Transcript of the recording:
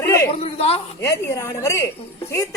பிறந்திருக்குதா? வேதியரானவர் சீத்த.